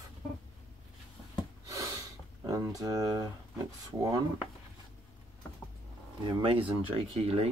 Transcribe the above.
And next one, the amazing Jake Ely.